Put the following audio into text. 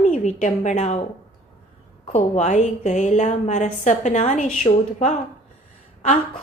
વિટંબણાઓ. ખોવાઈ ગયેલા મારા સપનાને શોધવા. આંખો.